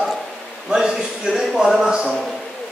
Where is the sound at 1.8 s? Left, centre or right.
Centre.